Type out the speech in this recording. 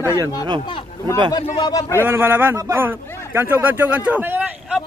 Ayan, ano? Ano ba? Ano ba lumalaban? Oh, gancho, gancho, gancho.